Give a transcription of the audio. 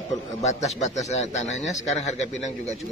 Batas-batas tanahnya sekarang harga pinang juga cukup.